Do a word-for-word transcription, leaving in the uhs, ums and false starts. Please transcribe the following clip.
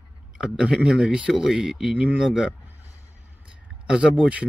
Одновременно веселый и немного озабоченный.